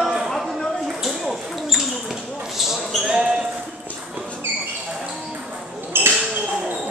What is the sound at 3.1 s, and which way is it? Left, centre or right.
Basketball bounce, centre.